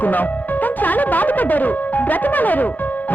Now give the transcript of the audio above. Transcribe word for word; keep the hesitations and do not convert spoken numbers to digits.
తను చాలా బాధపడ్డారు, బ్రతిమాలారు.